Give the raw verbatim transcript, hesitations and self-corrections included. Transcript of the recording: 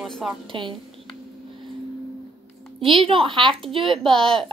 With Octane. You don't have to do it, but